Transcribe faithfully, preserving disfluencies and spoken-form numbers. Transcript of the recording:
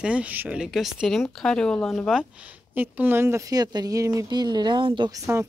Şöyle göstereyim. Kare olanı var. Evet, bunların da fiyatları yirmi bir lira doksan.